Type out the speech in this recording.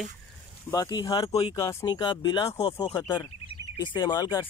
बाकी हर कोई कासनी का बिला खौफ ख़तर इस्तेमाल कर।